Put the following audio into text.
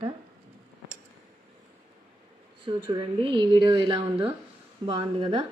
So చూడండి ఈ video ఎలా ఉందో, బాగుంది కదా.